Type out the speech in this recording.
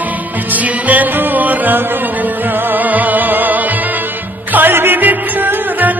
İçimde dura dura, kalbimi kıra.